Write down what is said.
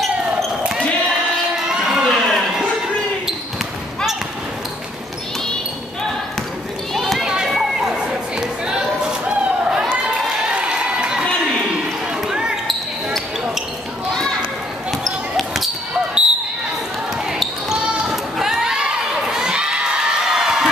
Jen Donovan for three. Maddie.